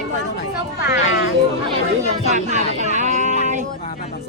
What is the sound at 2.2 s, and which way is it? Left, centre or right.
Speech, centre.